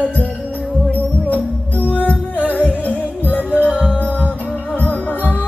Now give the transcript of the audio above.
จะดู ตัวไหม ละนอ